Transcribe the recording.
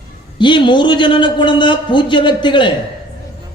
ಈ ಮೂರು ಜನನು ಕೂಡ ಪೂಜ್ಯ ವ್ಯಕ್ತಿಗಳೇ.